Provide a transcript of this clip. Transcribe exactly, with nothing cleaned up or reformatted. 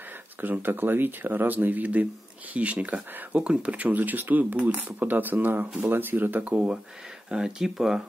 скажем так, ловить разные виды хищника. Окунь, причем, зачастую будет попадаться на балансиры такого типа.